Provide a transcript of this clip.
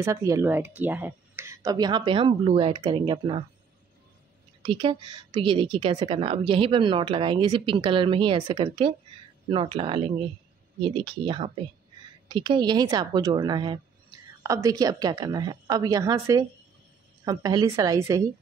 साथ yellow add किया है। तो अब यहाँ पे हम ब्लू ऐड करेंगे अपना, ठीक है। तो ये देखिए कैसे करना। अब यहीं पे हम नॉट लगाएंगे, इसी पिंक कलर में ही ऐसे करके नॉट लगा लेंगे। ये देखिए यहाँ पे, ठीक है, यहीं से आपको जोड़ना है। अब देखिए अब क्या करना है। अब यहाँ से हम पहली सिलाई से ही।